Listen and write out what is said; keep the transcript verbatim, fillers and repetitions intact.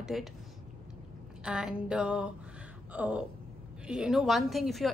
It. And uh, uh, you know, one thing, if you're